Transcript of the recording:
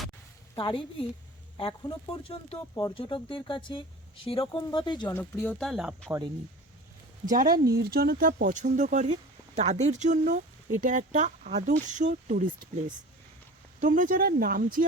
তারে ভির এখনও পর্যন্ত পর্যটকদের কাছে সেরকমভাবে জনপ্রিয়তা লাভ করেনি। যারা নির্জনতা পছন্দ করে তাদের জন্য এটা একটা আদর্শ ট্যুরিস্ট প্লেস। তোমরা যারা নামচি।